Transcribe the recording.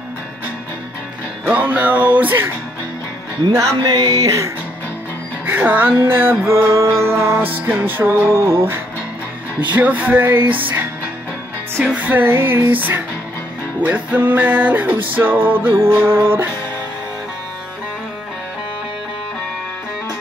Oh no, not me. I never lost control. Your face to face with the man who sold the world.